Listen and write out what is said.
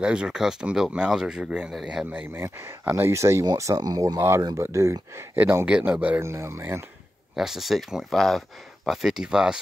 Those are custom-built Mausers your granddaddy had made, man. I know you say you want something more modern, but dude, it don't get no better than them, man. That's the 6.5 by 55.